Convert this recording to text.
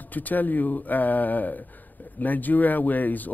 To tell you, Nigeria, where is